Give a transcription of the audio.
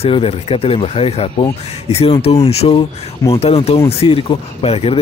De rescate de la Embajada de Japón, hicieron todo un show, montaron todo un circo para querer.